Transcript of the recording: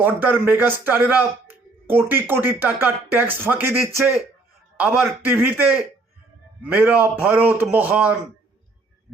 পর্দার মেগাস্টারেরা কোটি কোটি টাকা ট্যাক্স ফাঁকি দিচ্ছে, আবার টিভিতে মেরা ভারত মহান।